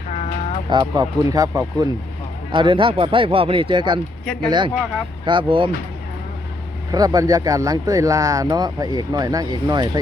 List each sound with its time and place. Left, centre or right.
0.7 s speech: centre
6.9 s speech: centre